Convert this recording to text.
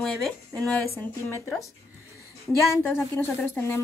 De 9 centímetros. Ya, entonces aquí nosotros tenemos.